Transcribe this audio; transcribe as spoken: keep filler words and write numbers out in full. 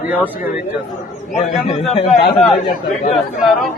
మూడు గంటల సేపుగా ఇక్కడ వెయిట్ చేస్తున్నారు.